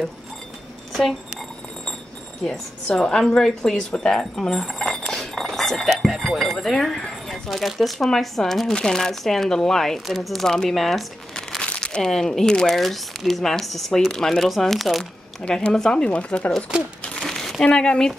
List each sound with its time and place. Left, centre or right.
2.4 s a woman's voice: centre
5.1 s clink: centre
5.9 s speech: centre
11.6 s speech: centre
15.4 s a woman's voice: centre
17.0 s crumpling: centre
17.6 s a woman's voice: centre